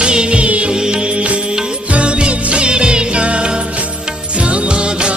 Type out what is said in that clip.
ഇനിയും തപിച്ചിടേണ്ട.